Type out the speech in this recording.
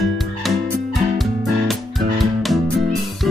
(no speech)